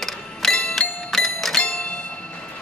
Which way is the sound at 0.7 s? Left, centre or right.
Centre.